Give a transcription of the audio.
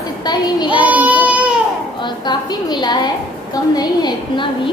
इतना ही मिला है इनको और काफ़ी मिला है, कम नहीं है इतना भी।